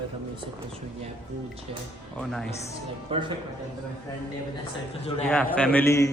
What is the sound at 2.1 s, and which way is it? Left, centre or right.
Speech, centre.